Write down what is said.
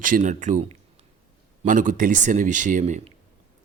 వచ్చినట్లు మనకు తెలిసిన విషయమే.